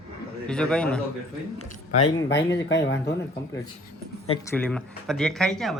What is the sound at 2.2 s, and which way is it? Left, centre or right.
Speech, left.